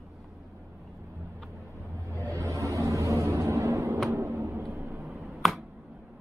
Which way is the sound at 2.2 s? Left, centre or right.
Right.